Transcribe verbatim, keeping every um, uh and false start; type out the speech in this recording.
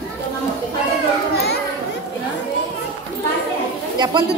Ya ponte.